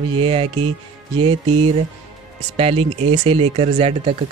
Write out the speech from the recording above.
ये है कि ये तीर स्पेलिंग ए से लेकर जेड तक।